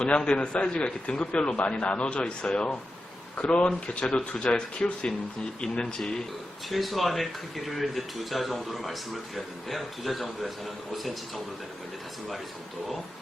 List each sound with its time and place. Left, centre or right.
0.0 s speech: centre
6.7 s speech: centre